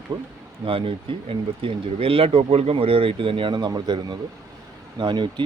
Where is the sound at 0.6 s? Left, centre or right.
Right.